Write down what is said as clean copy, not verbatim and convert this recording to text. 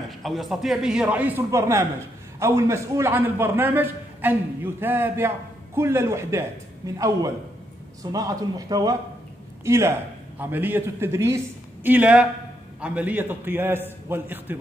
أو يستطيع به رئيس البرنامج أو المسؤول عن البرنامج أن يتابع كل الوحدات من أول صناعة المحتوى إلى عملية التدريس إلى عملية القياس والاختبار.